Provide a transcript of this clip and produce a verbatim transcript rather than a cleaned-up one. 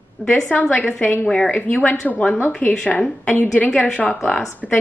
This sounds like a thing where if you went to one location and you didn't get a shot glass, but then